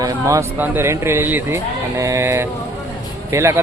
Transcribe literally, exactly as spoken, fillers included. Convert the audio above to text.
મસ્ત અંદર એન્ટ્રી લઈ લીધી અને પહેલાં.